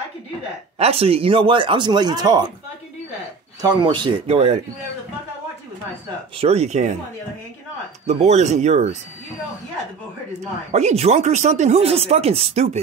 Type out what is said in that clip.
I can do that. Actually, you know what? I'm just going to let you talk. I can fucking do that. Talk more shit. Go ahead. I can do whatever the fuck I want to with my stuff. Sure you can. You, on the other hand, cannot. The board isn't yours. You don't. Yeah, the board is mine. Are you drunk or something? Who's this fucking stupid?